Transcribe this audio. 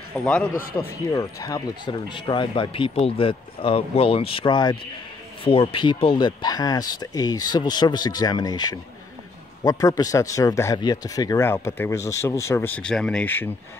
A lot of the stuff here are tablets that are inscribed by people that, well, inscribed for people that passed a civil service examination. What purpose that served, I have yet to figure out, but there was a civil service examination.